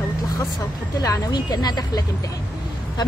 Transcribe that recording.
وتلخصها وتحط لها عناوين كأنها داخله تمتحن.